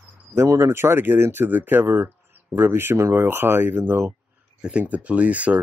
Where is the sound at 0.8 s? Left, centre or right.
Right.